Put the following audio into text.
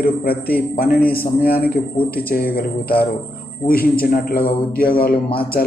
ప్రతి పనిని సమయానికి పూర్తి చేయగలుగుతారు. ఊహించినట్లుగా ఉద్యోగాలు మార్చాలి.